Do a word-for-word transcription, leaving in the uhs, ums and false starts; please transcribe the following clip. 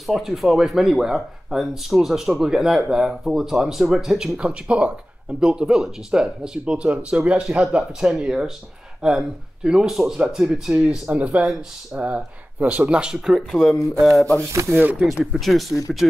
Far too far away from anywhere, and schools have struggled getting out there for all the time, so we went to Hitcham Country Park and built a village instead. As we built a, so we actually had that for ten years, um, doing all sorts of activities and events, uh, for a sort of national curriculum. Uh, I'm just looking at things we produced. We produced.